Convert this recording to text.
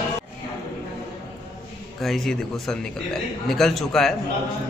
Guys ये देखो सन निकल रहा है, निकल चुका है।